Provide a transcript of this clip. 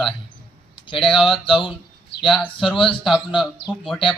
आहे. खेडेगावात जाऊन या सर्व स्टाफनं खूप मोठ्या.